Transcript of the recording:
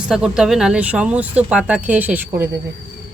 করতে হবে, নাহলে সমস্ত পাতা খেয়ে শেষ করে দেবে।